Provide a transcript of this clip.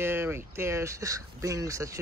Right there. It's just things that you